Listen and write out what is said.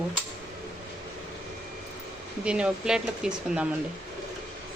దీన్ని ఒక ప్లేట్లోకి తీసుకుందామండి.